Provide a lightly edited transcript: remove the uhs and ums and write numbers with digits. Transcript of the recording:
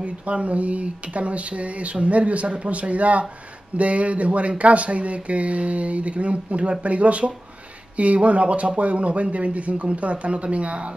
Habituarnos y quitarnos esos nervios, esa responsabilidad de jugar en casa y de que viene un rival peligroso. Y bueno, nos ha costado pues unos 20, 25 minutos adaptarnos también.